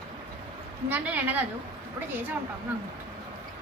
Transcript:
ఎందుకంటే నేను కాదు, ఇప్పుడు చేసే ఉంటాం.